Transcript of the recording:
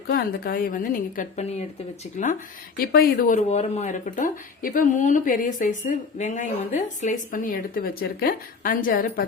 அந்த காயை வந்து நீங்கள் கட் பண்ணி எடுத்து வச்சுக்கலாம். இப்போ இது ஒரு ஓரமாக இருக்கட்டும். இப்போ 3 பெரிய சைஸு வெங்காயம் வந்து ஸ்லைஸ் பண்ணி எடுத்து வச்சிருக்கேன். 5-6.